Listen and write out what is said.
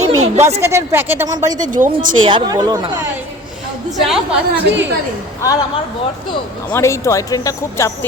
Big বাস্কেটের packet আমার বাড়িতে জমছে, আর বলো না। যা পাচ্ছি। আর আমার বর তো আমার এই টয় ট্রেনটা খুব চাপতে।